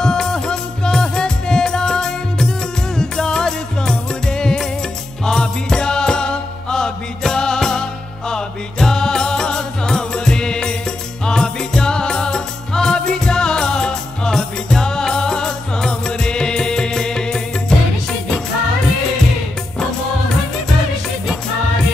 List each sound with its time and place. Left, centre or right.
0.0 s music: centre